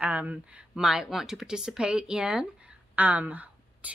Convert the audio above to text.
might want to participate in.